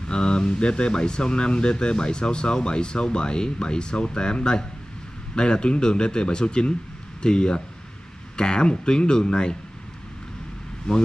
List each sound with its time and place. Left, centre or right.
0.1 s speech: left